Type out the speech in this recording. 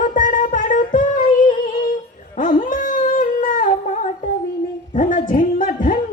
తడబడుతాయి. అమ్మా అన్న మాట విని తన జన్మ.